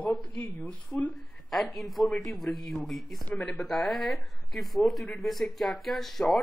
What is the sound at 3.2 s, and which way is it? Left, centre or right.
Speech, centre.